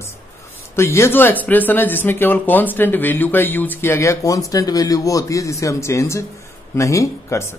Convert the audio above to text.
तो ये जो एक्सप्रेशन है जिसमें केवल कांस्टेंट वैल्यू का यूज किया गया, कांस्टेंट वैल्यू वो होती है जिसे हम चेंज नहीं कर सकते।